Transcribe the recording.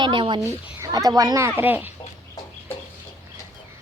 ในวันนี้ อาจจะวันหน้าก็ได้